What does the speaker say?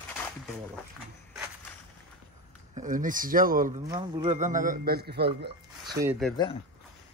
Bir dolaba. Önü sıcak olduğundan buradan belki fazla şey eder, değil mi?